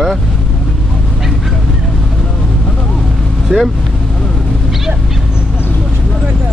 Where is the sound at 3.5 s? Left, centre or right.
Right.